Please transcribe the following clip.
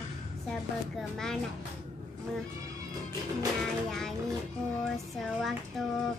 Sebagaimana menyayangiku sewaktu.